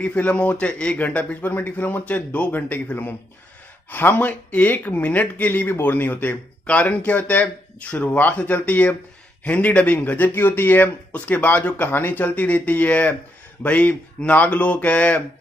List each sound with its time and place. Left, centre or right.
0.0 s speech: centre